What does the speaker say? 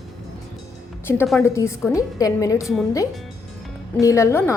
చింతపండు తీసుకొని 10 మినిట్స్ ముందే నీళ్ళల్లో.